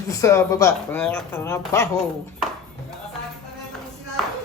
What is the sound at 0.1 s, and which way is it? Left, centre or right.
Speech, centre.